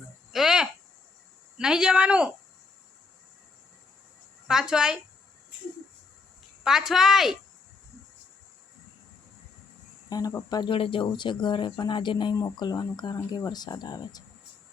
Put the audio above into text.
એ નહીં જવાનું, પાછો આય, પાછો આય. એના પપ્પા જોડે જવું છે ઘરે, પણ આજે નહીં મોકલવાનું કારણ કે વરસાદ આવે છે.